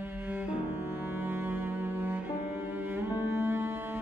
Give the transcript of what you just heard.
(no speech)